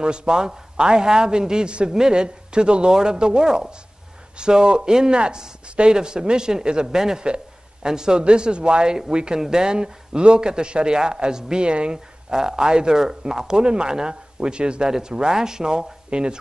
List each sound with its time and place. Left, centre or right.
0.0 s a man's voice: right